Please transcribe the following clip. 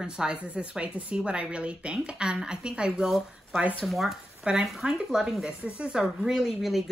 Sizes this way to see what I really think, and I think I will buy some more, but I'm kind of loving this. This is a really, really